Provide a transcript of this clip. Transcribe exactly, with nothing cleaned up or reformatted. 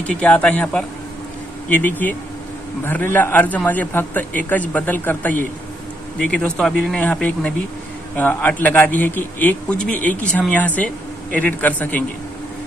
देखिए क्या आता है यहाँ पर, ये देखिए, भरलेला अर्ज मध्ये फक्त एकच बदल करता येईल। देखिए दोस्तों, अभी ने यहाँ पे एक नवी अट लगा दी है कि एक कुछ भी एक ही हम यहाँ से एडिट कर सकेंगे।